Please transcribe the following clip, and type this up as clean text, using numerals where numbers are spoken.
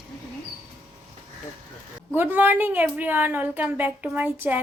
Good morning everyone, welcome back to my channel.